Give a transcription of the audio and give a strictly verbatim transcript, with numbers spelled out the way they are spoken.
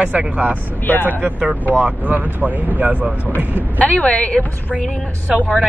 My second class, but it's like the third block. eleven twenty? Yeah, it's eleven twenty. Anyway, it was raining so hard.